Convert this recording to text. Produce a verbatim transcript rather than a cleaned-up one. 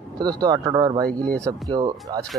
तो दोस्तों auto driver भाई के लिए सबको आज का।